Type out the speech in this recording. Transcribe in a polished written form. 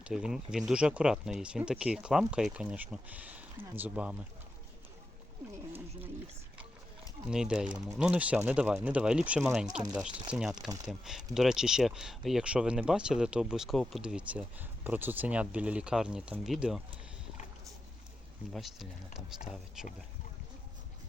То він дуже акуратно їсть. Він такий кламкає, звісно, зубами. Ні, він вже наївся. Не йде йому. Ну не все, не давай, не давай. Ліпше маленьким даш, цуценяткам тим. До речі, ще, якщо ви не бачили, то обов'язково подивіться про цуценят біля лікарні там відео. Бачите, Лена там ставить, щоб.